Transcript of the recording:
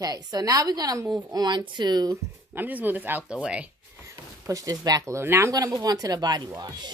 Okay, so now we're going to move on to, I'm just move this out the way. Push this back a little. Now I'm going to move on to the body wash.